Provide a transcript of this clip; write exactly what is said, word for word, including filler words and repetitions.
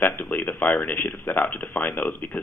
Effectively, the FIRE initiative set out to define those because